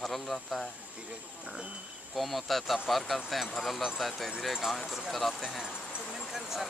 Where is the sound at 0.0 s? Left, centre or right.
Centre.